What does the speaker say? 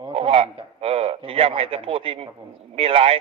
เพราะว่า สิย้ำให้แต่ผู้ที่ ครับผม มีหลาย